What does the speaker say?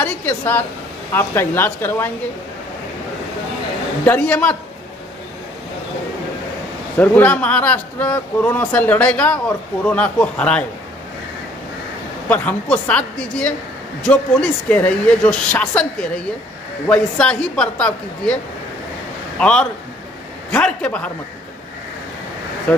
के साथ आपका इलाज करवाएंगे। डरिए मत। सर, पूरा महाराष्ट्र कोरोना से लड़ेगा और कोरोना को हराएगा, पर हमको साथ दीजिए। जो पुलिस कह रही है, जो शासन कह रही है, वैसा ही बर्ताव कीजिए और घर के बाहर मत निकलिए। सर।